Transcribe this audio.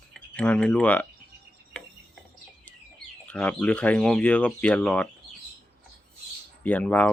ให้มันไม่รั่ว ครับ หรือใครงบเยอะก็เปลี่ยนหลอด เปลี่ยนวาล์ว